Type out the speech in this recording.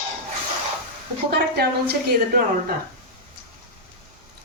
ഉപ്പ് കറക്റ്റ് ആണോ ചെക്ക് ചെയ്തിട്ട് വേണം കേട്ടോ.